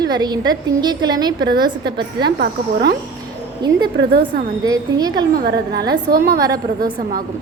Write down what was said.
வருகின்ற திங்கட்கிழமை பிரதோஷத்தை பற்றி தான் பார்க்க போகிறோம். இந்த பிரதோஷம் வந்து திங்கட்கிழமை வர்றதுனால சோமவார பிரதோஷமாகும்.